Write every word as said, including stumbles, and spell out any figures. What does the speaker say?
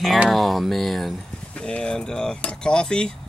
Here. Oh man. And uh, a coffee.